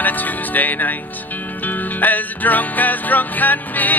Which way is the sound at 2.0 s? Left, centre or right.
Left.